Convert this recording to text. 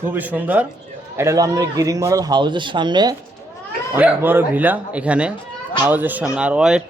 খুবই সুন্দর। এটা হলো আপনার গ্রিন মডেল হাউসের সামনে অনেক বড় ভিলা, এখানে হাউসের সামনে। আর ওয়েট।